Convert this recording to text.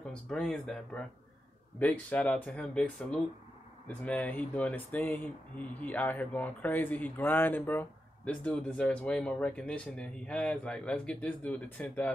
Ercums brings that, bro. Big shout out to him. Big salute. This man, he doing his thing. He out here going crazy. He grinding, bro. This dude deserves way more recognition than he has. Like, let's get this dude to 10,000.